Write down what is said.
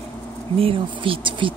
Little feet, feet.